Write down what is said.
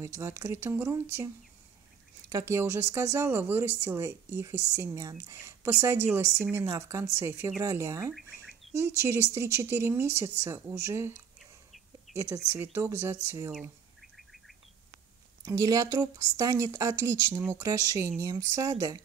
В открытом грунте. Как я уже сказала, вырастила их из семян. Посадила семена в конце февраля, и через 3-4 месяца уже этот цветок зацвел. Гелиотроп станет отличным украшением сада.